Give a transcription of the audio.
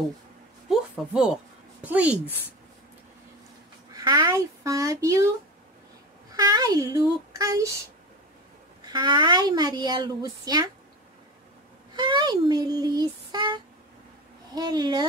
Por favor, please. Hi, Fábio. Hi, Lucas. Hi, Maria Lúcia. Hi, Melissa. Hello.